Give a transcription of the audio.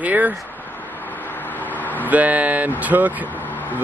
Here, then took